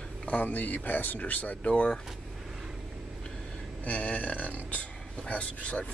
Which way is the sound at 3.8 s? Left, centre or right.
Left.